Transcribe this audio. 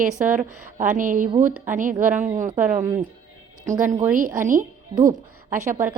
केसर आणि विभूत आणि गरम गणगोळी आणि धूप अशा प्रकारे.